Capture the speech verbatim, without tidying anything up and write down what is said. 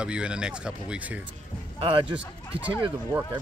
W in the next couple of weeks here? Uh, just continue to work.